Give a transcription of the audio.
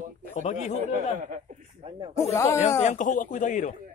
Kau bagi hook dia lah. Hook lah. Yang kau hook aku tadi tu.